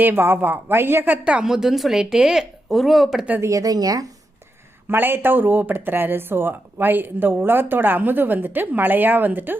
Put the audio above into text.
வா வா. வையகத்து அமுதுன்னு சொல்லிட்டு உருவகப்படுத்துறது எதைங்க? மலையத்தான் உருவகப்படுத்துகிறாரு. ஸோ இந்த உலகத்தோட அமுது வந்துட்டு மலையாக வந்துட்டு.